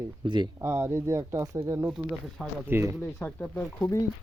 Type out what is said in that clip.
জি। আর এই যে একটা আছে, এটা নতুন জাতের শাক আছে, যেগুলো এই শাকটা আপনার খুবই।